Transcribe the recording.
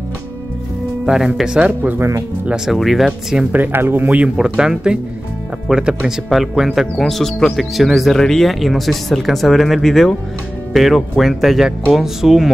Para empezar, pues bueno, la seguridad siempre algo muy importante. La puerta principal cuenta con sus protecciones de herrería y no sé si se alcanza a ver en el video, pero cuenta ya con su